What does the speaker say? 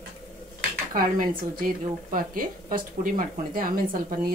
ಕಾಳುಮೆಣಸು, ಜೀರಿಗೆ, ಉಪ್ಪು ಹಾಕಿ ಫಸ್ಟ್ ಪುಡಿ ಮಾಡ್ಕೊಂಡಿದ್ದೆ. ಆಮೇಲೆ ಸ್ವಲ್ಪ ನೀರು.